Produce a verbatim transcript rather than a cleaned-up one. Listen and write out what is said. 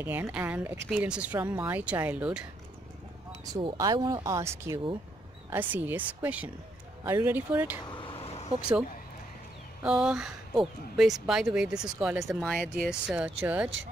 Again and experiences from my childhood. So I want to ask you a serious question. Are you ready for it? Hope so. Uh, oh, base, by the way, this is called as the Maya Dias uh, Church.